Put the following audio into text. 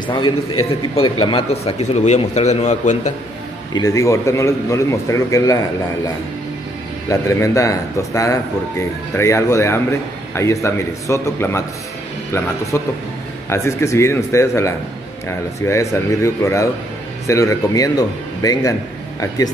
Estamos viendo este tipo de clamatos, aquí se los voy a mostrar de nueva cuenta. Y les digo, ahorita no les mostré lo que es la tremenda tostada porque traía algo de hambre. Ahí está, mire, Soto Clamatos, Clamato Soto. Así es que si vienen ustedes a la ciudad de San Luis Río Colorado, se los recomiendo, vengan. Aquí está.